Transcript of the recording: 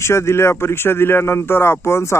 परीक्षा दिल्यानंतर आपण.